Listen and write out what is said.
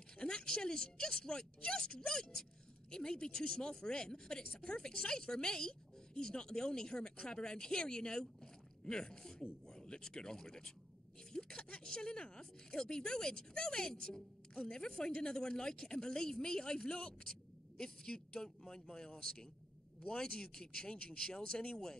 And that shell is just right, just right! It may be too small for him, but it's a perfect size for me. He's not the only hermit crab around here, you know. Oh, well, let's get on with it. If you cut that shell in half, it'll be ruined, ruined! I'll never find another one like it, and believe me, I've looked. If you don't mind my asking, why do you keep changing shells anyway?